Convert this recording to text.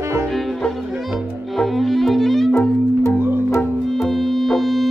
(no speech)